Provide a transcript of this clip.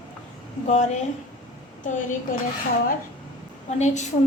ঘরে তৈরি করে খাওয়ার। অনেক সুন্দর।